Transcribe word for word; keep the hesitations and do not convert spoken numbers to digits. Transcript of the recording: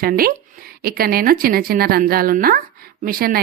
అండి. ఇక్కడ నేను చిన్న చిన్న రంధ్రాలున్న మిషన్.